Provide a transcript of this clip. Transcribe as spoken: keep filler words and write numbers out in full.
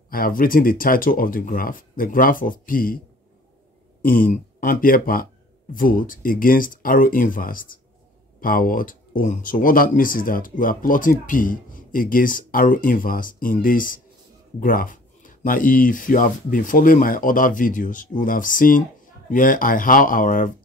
I have written the title of the graph, the graph of P in ampere per volt against R inverse per what ohm. So what that means is that we are plotting P against R inverse in this graph. Now, if you have been following my other videos, you would have seen where I how I